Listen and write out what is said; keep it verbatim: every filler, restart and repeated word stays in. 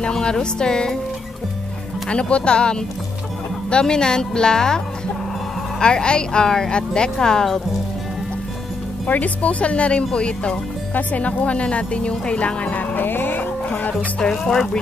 Ng mga rooster. Ano po to? Um, dominant black, R I R at Dekalb. For disposal na rin po ito. Kasi nakuha na natin yung kailangan natin mga rooster for breeding.